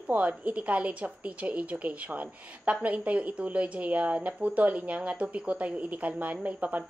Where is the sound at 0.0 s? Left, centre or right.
Right.